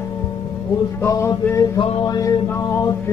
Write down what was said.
Ustadê kaînat.